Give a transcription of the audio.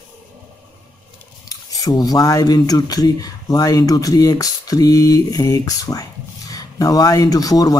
So y into 3, y into 3x, 3xy. Now y into 4y.